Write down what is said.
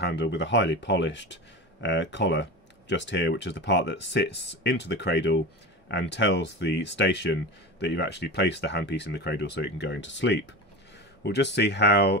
Handle with a highly polished collar just here, which is the part that sits into the cradle and tells the station that you've actually placed the handpiece in the cradle so it can go into sleep. We'll just see how